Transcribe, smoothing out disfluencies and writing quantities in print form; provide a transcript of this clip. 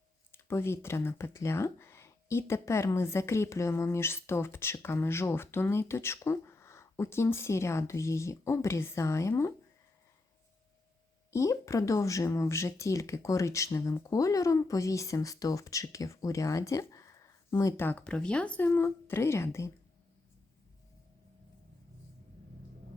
Повітряна петля. І тепер ми закріплюємо між стовпчиками жовту ниточку, у кінці ряду її обрізаємо і продовжуємо вже тільки коричневим кольором по 8 стовпчиків у ряді. Ми так пров'язуємо 3 ряди.